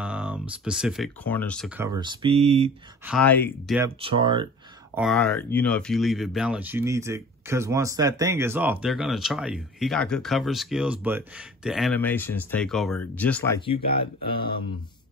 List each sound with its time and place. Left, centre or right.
0.0 s speech: centre
1.8 s speech: centre
3.1 s speech: centre
3.7 s speech: centre
4.9 s speech: centre